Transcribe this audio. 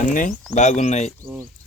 అన్నీ బాగున్నాయి.